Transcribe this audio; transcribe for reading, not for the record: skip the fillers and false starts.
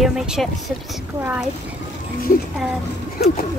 Make sure to subscribe and.